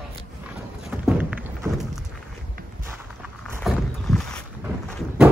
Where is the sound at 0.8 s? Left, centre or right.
Centre.